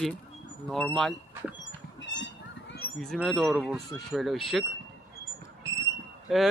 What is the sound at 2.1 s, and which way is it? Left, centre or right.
Children playing, left.